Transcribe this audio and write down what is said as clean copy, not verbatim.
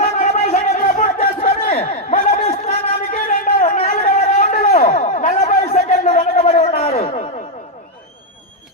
40 సెకండ్లు పూర్తి చేసుకుని మొదటి స్థానానికి నాలుగవ రౌండ్ లో 40 సెకండ్లు వెనకబడి ఉన్నారు.